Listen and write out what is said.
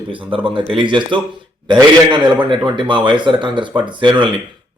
ఈ సందర్భంగా తెలియజేస్తూ, ధైర్యంగా నిలబడినటువంటి మా వైఎస్ఆర్ కాంగ్రెస్ పార్టీ శ్రేణుల్ని